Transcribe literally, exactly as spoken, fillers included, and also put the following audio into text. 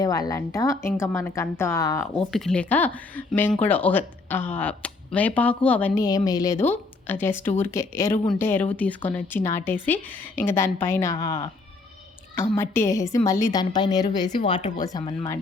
వాళ్ళంట. ఇంకా మనకంత ఓపిక లేక మేము కూడా ఒక వేపాకు అవన్నీ ఏం వేయలేదు. జస్ట్ ఊరికే ఎరువు ఉంటే ఎరువు తీసుకొని వచ్చి నాటేసి, ఇంకా దానిపైన మట్టి వేసేసి, మళ్ళీ దానిపైన ఎరువు వేసి వాటర్ పోసామన్నమాట.